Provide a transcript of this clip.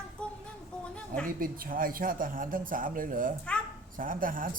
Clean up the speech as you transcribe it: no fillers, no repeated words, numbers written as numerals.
กุ้งนึ่งปูนึ่ง อันนี้เป็นชายชาติทหารทั้งสามเลยเหรอ ครับ สามทหาร